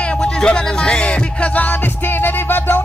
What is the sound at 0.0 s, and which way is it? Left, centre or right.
Music, centre.